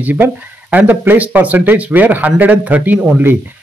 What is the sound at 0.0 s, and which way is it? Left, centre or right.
Speech, right.